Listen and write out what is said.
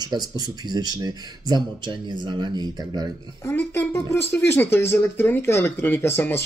Przykład sposób fizyczny, zamoczenie, zalanie i tak dalej. Ale tam po prostu, wiesz, no to jest elektronika, elektronika sama z